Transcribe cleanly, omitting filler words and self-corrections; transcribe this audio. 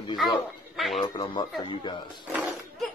These up and we'll open them up for you guys.